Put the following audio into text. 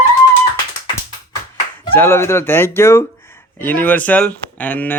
ચાલો મિત્રો, thank you Universal and.